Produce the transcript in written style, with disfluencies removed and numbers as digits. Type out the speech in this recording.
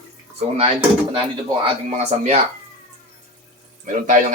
So nandito po ang ating mga samya. Meron tayong